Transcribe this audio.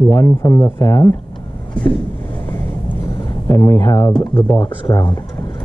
One from the fan, and we have the box ground.